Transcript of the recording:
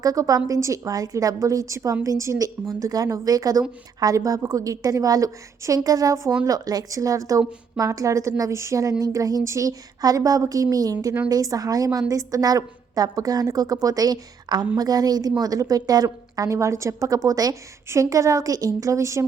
పక్కకు పంపించి వారికి డబ్బులు ఇచ్చి పంపించింది ముందుగా నువ్వే కదూ. హరిబాబుకు గిట్టని వాళ్ళు. శంకర్రావు ఫోన్లో లెక్చరర్తో మాట్లాడుతున్న విషయాలన్నీ గ్రహించి హరిబాబుకి మీ ఇంటి నుండే సహాయం అందిస్తున్నారు. తప్పుగా అనుకోకపోతే అమ్మగారే ఇది మొదలు పెట్టారు అని వాడు చెప్పకపోతే శంకర్రావుకి ఇంట్లో విషయం.